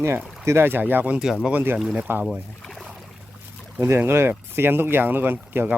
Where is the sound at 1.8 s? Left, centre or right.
Centre.